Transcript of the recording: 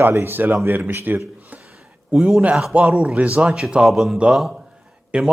Aleyhisselam vermiştir. Uyun Əxbarur Rıza kitabında.